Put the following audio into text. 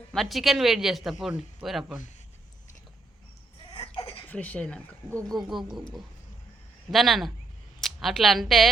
మరి chicken wait చేస్తా, పోండి, పోయిరా పోండి. ఫ్రెష్ అయినాక go go go go go దనానా అట్లా అంటే.